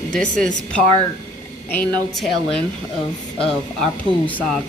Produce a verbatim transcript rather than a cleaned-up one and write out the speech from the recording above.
This is part, ain't no telling, of, of our pool saga.